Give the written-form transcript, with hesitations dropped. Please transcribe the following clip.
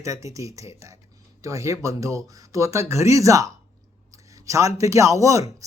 आहेत, ते इथे येत आहेत. तेव्हा हे बंधो, तू आता घरी जा, छानपैकी आवर.